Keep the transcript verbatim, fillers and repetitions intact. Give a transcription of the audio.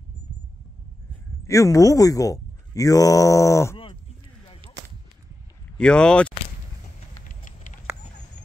이거 뭐고 이거? 이야. 이야.